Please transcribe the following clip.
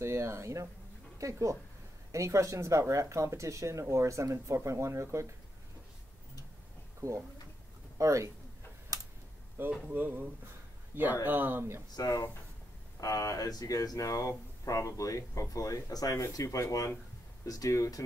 So yeah, you know. Okay, cool. Any questions about rap competition or assignment 4.1 real quick? Cool. Alrighty. Oh, whoa, whoa. Yeah, All right. Yeah. So, as you guys know, probably, hopefully, assignment 2.1 is due tonight.